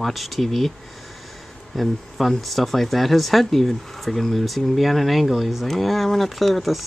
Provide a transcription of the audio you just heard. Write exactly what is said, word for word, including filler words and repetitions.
Watch T V and fun stuff like that. His head even friggin' moves. He can be on an angle. He's like, yeah, I'm gonna play with this.